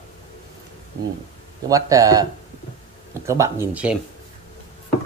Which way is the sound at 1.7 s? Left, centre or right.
Centre.